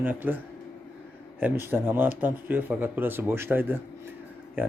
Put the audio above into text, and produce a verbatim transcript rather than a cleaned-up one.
Kaynaklı. Hem üstten hem alttan tutuyor fakat burası boştaydı. Yani.